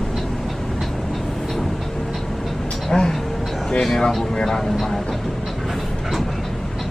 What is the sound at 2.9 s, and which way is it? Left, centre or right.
Speech, centre.